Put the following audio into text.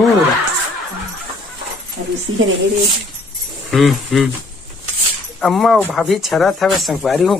अम्मा अउ भाभी छरत हवे संगवारी हो।